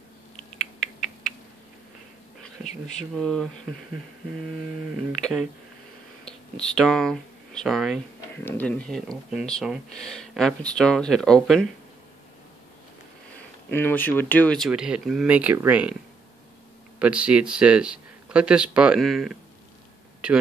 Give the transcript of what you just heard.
Okay. Install. Sorry, I didn't hit open, so app install, hit open. And what you would do is you would hit make it rain. But see, it says click this button to